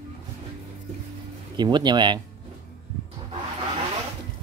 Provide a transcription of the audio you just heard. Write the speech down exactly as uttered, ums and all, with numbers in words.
Kim quýt nha mấy bạn.